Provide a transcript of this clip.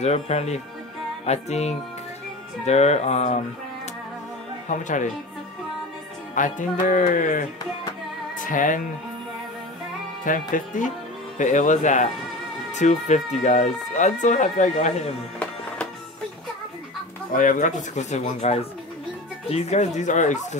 They're apparently, I think they're, how much are they? I think they're 10.50, but it was at 2.50, guys. I'm so happy I got him. Oh yeah, we got the exclusive one, guys. These guys, these are exclusive.